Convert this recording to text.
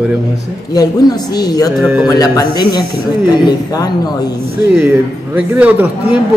Podríamos decir. Y algunos sí, y otros como la pandemia que no es tan lejano. Y... Sí, recrea otros tiempos.